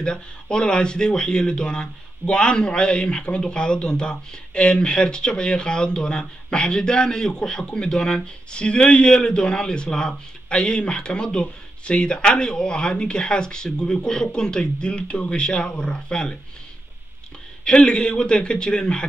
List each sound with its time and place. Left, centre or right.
0.0 s speech: centre
17.6 s speech: centre